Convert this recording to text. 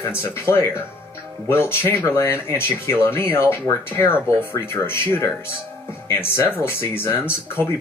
Defensive player. Wilt Chamberlain and Shaquille O'Neal were terrible free throw shooters. In several seasons, Kobe